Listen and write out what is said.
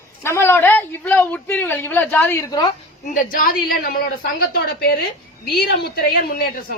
நம்மளோட இவ்வளவு உட்பிரிவுகள், இவ்வளவு ஜாதி இருக்கிறோம். இந்த ஜாதியில நம்மளோட சங்கத்தோட பேரு வீரமுத்தரையர் முன்னேற்ற சங்கம்.